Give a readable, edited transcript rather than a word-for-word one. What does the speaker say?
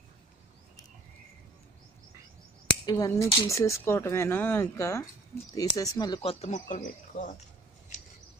ఇవన్నీ తీసేసుకోవటమేనా, ఇంకా తీసేసి మళ్ళీ కొత్త మొక్కలు పెట్టుకోవాలి.